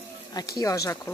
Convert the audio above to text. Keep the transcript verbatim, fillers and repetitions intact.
Aqui, ó, já coloquei.